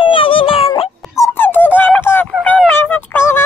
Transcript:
লাগে না আমার। কিন্তু দিদি আমাকে এরকম করে মাসাজ করে।